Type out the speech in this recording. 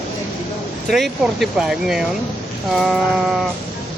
3:45 ngayon.